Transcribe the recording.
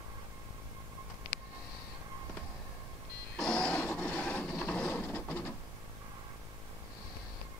(no speech)